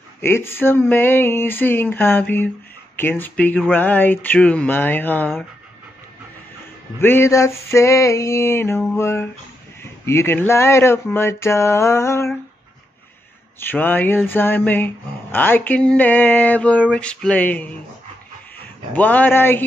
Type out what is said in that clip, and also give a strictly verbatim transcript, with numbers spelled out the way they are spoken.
It's amazing how you can speak right through my heart. Without saying a word, you can light up my dark. Trials I may, I can never explain what I